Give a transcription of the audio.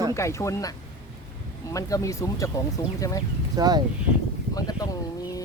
ซุ้มไก่ชนน่ะ มันก็มีซุ้มเจ้าของซุ้มใช่ไหม ใช่ มันก็ต้องมี